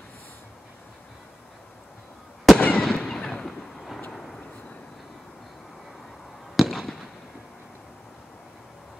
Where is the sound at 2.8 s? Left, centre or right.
Centre.